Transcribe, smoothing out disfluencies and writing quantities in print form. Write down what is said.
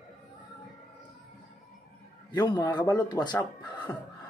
Yung mga kabalot, what's up?